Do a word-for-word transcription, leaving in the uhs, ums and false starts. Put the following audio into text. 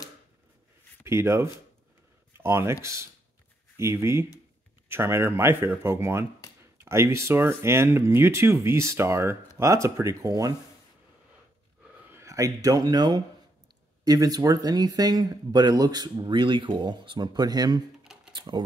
Pidove, Onix, Eevee, Charmander, my favorite Pokemon, Ivysaur, and Mewtwo V-Star. Well, that's a pretty cool one. I don't know if it's worth anything, but it looks really cool. So I'm gonna put him over.